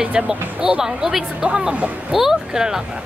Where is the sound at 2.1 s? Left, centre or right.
Centre.